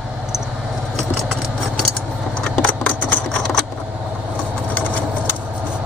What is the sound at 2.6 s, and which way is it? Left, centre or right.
Engine, left.